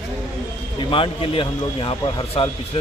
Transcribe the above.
Demand के लिए हम लोग यहाँ पर हर साल पिछले।